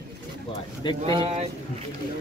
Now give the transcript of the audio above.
Bye. देखते हैं।